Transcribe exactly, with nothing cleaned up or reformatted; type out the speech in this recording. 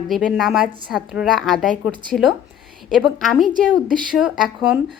মাগরিবের নামাজ ছাত্ররা আদায় করছিল এবং আমি যে উদ্দেশ্য এখন।